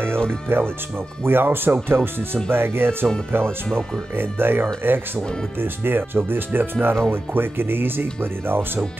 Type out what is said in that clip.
Aotie pellet smoker. We also toasted some baguettes on the pellet smoker, and they are excellent with this dip. So this dip's not only quick and easy, but it also